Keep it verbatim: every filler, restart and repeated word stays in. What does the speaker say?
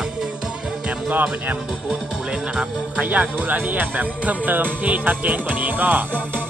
แอมก็เป็นแอมบลูทูธคูเลนนะครับ ใครอยากดูรายละเอียดแบบเพิ่มเติมที่ชัดเจนกว่านี้ก็